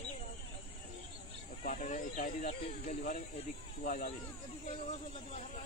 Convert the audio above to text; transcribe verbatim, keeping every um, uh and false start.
পাটের এই সাইডে যাচ্ছে গেলি পরে এদিক চুয়া যাবে।